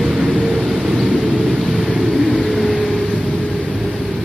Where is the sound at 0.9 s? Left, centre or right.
Right.